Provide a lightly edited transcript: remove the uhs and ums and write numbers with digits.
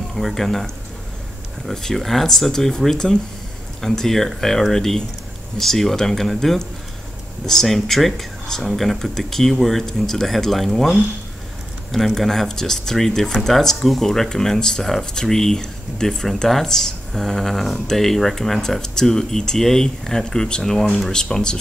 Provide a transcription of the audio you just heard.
We're gonna have a few ads that we've written, and here I already, you see what I'm gonna do, the same trick. So I'm gonna put the keyword into the headline 1, and I'm gonna have just 3 different ads. Google recommends to have 3 different ads. They recommend to have 2 ETA ad groups and 1 responsive.